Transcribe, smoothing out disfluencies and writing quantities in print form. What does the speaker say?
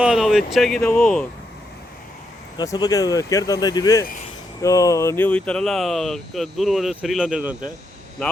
ನಾವು ಹೆಚ್ಚಾಗಿ ನಾವು ಕಸ ಬಗ್ಗೆ ಕೇರ್ ತಂದ ಇದ್ದೀವಿ. ನೀವು ಈ ಥರ ಎಲ್ಲ ದೂರು ಮಾಡೋದು ಸರಿ ಇಲ್ಲ ಅಂತ ಹೇಳಿದ್ರಂತೆ. ನಾವು.